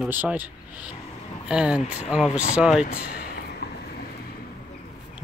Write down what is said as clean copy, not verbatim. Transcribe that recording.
Another side and another side.